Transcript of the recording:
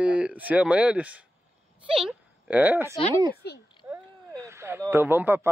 Você ama eles? Sim. É? Sim? Sim. Então vamos pra